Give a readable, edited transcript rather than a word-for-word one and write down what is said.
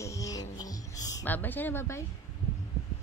Bye-bye sana, bye-bye.